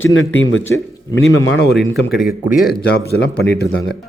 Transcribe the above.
சின்ன டீம் வச்சு மினிமமான ஒரு இன்கம் கிடைக்கக்கூடிய ஜாப்ஸ் எல்லாம் பண்ணிகிட்டு இருந்தாங்க.